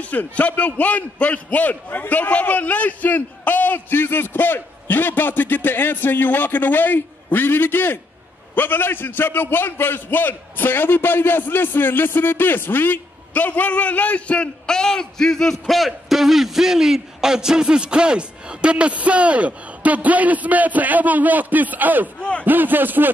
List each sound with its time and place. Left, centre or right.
0.0 s a man's voice: left; by 23.1 s right